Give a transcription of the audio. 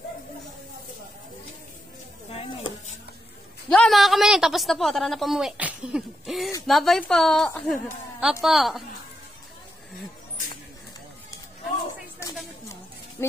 Yo, mga kamay, tapos na po. Tara na po umuwi. Bye-bye po. Apo. Anong size ng damit mo?